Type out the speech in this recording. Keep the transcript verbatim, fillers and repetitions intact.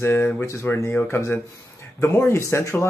in, which is where Neo comes in. The more you centralize,